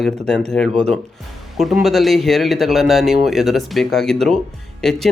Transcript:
ಆಗಿರ್ತದೆ ಅಂತ ಹೇಳ್ಬೋದು. ಕುಟುಂಬದಲ್ಲಿ ಏರಿಳಿತಗಳನ್ನು ನೀವು ಎದುರಿಸಬೇಕಾಗಿದ್ದರೂ ಹೆಚ್ಚಿನ.